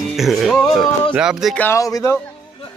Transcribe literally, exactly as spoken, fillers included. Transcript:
Nabdi ka bitaw.